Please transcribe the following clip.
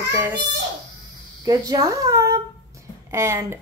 This. Good job. And